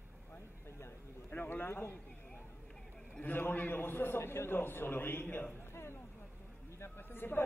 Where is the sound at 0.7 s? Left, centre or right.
Left.